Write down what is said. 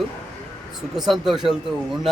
సుఖ సంతోషాలతో ఉండాలి.